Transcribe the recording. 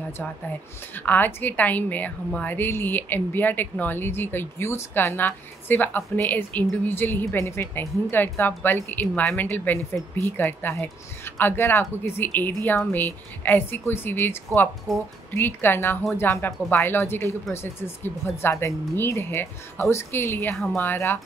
जाता है। आज के टाइम में हमारे लिए MBR technology का यूज़ करना सिर्फ अपने एज इंडिविजुअल ही बेनिफिट नहीं करता, बल्कि इन्वायरमेंटल बेनिफिट भी करता है। अगर आपको किसी एरिया में ऐसी कोई सीवेज को आपको ट्रीट करना हो जहाँ पे आपको बायोलॉजिकल के प्रोसेसेस की बहुत ज़्यादा नीड है, उसके लिए हमारा।